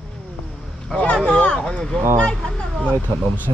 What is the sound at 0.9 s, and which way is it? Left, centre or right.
Speech, left.